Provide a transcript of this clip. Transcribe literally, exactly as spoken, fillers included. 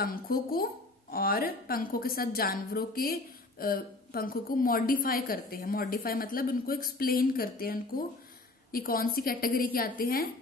पंखों को और पंखों के साथ जानवरों के पंखों को मॉडिफाई करते हैं। मॉडिफाई मतलब उनको एक्सप्लेन करते हैं उनको। ये कौन सी कैटेगरी के आते हैं?